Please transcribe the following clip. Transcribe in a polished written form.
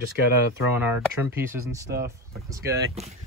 Just gotta throw in our trim pieces and stuff, like this guy.